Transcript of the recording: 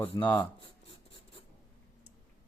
Одна.